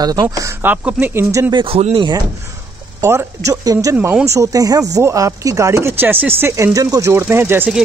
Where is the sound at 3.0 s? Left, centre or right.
Right.